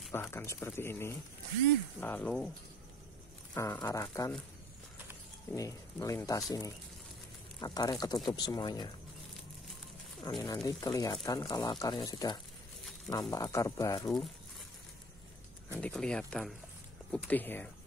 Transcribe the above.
Bahkan seperti ini, lalu arahkan ini melintas ini, akarnya ketutup semuanya. Ini nanti kelihatan kalau akarnya sudah nambah akar baru, nanti kelihatan putih ya.